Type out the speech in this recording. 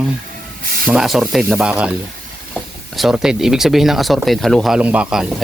Mga assorted na bakal. Assorted. Ibig sabihin ng assorted, halo-halong bakal.